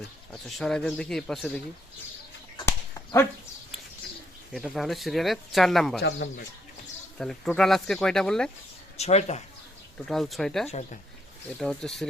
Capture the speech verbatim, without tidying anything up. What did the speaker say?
আচ্ছা, সরাই দেন দেখি, এই পাশে দেখি। হাট। এটা তাহলে সিরিয়ালের চার নাম্বার। চার নম্বর। তাহলে টোটাল আজকে কয়টা বললেন? ছয়টা। টোটাল ছয়টা। ছয়টা। এটা হচ্ছে।